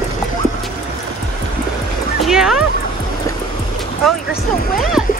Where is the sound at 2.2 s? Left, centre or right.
Centre.